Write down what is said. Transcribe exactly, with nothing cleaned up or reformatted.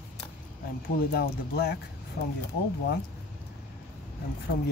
I'm pulling out the black from the old one and from the